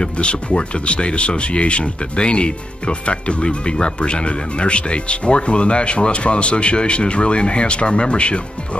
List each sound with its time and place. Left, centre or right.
0.0 s speech: left